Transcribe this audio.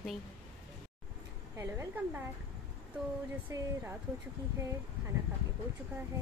नहीं। Hello, welcome back. तो जैसे रात हो चुकी है, खाना खा के हो चुका है।